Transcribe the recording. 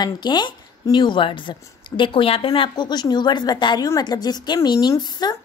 के new words. देखो यहाँ पे मैं आपको कुछ न्यू वर्ड्स बता रही हूँ, मतलब जिसके मीनिंग्स।